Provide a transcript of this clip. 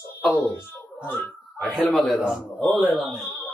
Al. Ay xilma leedahay. Oo leedahay.